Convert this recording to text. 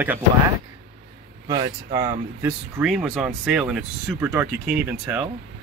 Like a black, but this green was on sale and it's super dark. You can't even tell.